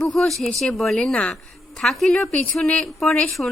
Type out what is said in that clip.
ঘোষ হেসে বলে, না, থাকিল পিছনে পরে।